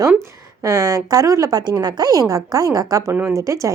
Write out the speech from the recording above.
கரூரில் பார்த்தீங்கன்னாக்கா எங்கள் அக்கா பொண்ணு வந்துட்டு.